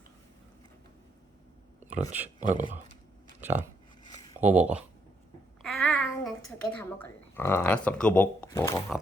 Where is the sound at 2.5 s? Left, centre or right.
Right.